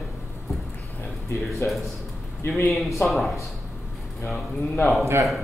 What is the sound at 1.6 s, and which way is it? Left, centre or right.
Speech, left.